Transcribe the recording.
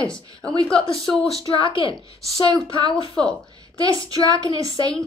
And we've got the Source Dragon, so powerful. This dragon is saying